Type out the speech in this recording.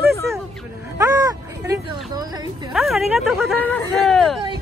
です。ありがとうございます。